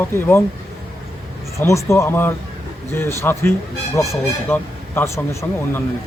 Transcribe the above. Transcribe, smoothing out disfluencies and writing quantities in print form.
এবং সমস্ত আমার যে সাথী ব্লক সভাপতিগণ, তার সঙ্গে সঙ্গে অন্যান্য।